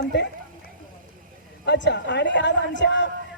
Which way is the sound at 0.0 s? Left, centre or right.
Left.